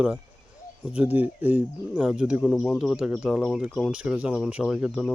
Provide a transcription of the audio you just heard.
যদি কোনো মন্তব্য থাকে তাহলে আমাদের কমেন্টস করে জানাবেন। সবাইকে ধন্যবাদ।